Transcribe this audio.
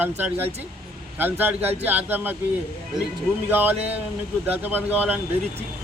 కన్సాడి కలిసి అంతా మాకు మీకు భూమి కావాలి, మీకు దళిత బంధు కావాలని బెదిరించి.